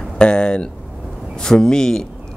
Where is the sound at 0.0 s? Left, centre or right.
Centre.